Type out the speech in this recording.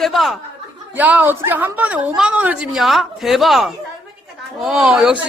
대박. 야, 어떻게 한 번에 5만 원을 집냐? 대박. 어, 역시.